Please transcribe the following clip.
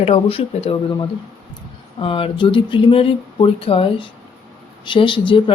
সেটা অবশ্যই পেতে হবে তোমাদের। আর যদি প্রিলিমিনারি পরীক্ষায় শেষ যে।